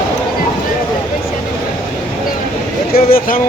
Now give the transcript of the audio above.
એકે વેચાણું.